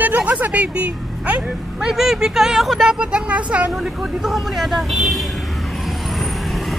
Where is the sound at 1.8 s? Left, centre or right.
Centre.